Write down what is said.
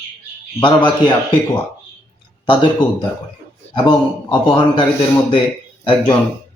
বারবাকিয়া পেকুয়া, তাদেরকে উদ্ধার করে এবং অপহরণকারীদের মধ্যে একজন।